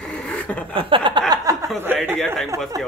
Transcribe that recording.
बस आईआईटी गया, time pass किया।